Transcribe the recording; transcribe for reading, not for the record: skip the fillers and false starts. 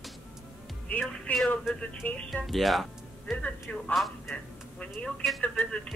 Do you feel visitation? Yeah. Visits you often. When you get the visitation,